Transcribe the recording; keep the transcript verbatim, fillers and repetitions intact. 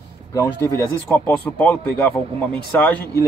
Para onde deveria. Às vezes com o apóstolo Paulo pegava alguma mensagem e